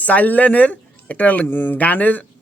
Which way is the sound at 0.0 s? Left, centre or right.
Left.